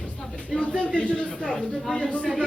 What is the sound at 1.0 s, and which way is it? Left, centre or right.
Speech, left.